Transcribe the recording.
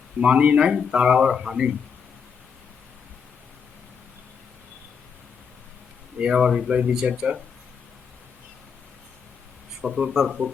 মানি নাই তার আবার হানি। এ আবার রিপ্লাই দিচ্ছে একটা, সততার।